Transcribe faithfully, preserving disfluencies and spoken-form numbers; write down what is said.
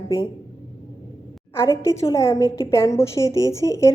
আরেকটি চুলায় আমি একটি প্যান বসিয়ে দিয়েছি। এর।